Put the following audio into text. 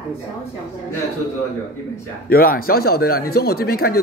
小小的。那出多久？100下。有啦，小小的啦，你从我这边看就。